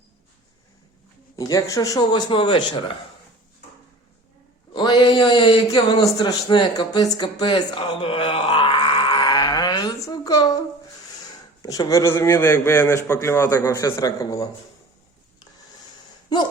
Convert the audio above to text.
Якщо що, 8 вечора. Ой-ой-ой, яке воно страшне, капець, капець. Сука. Щоб ви розуміли, якби я не шпаклював, так вообще срака була. Ну,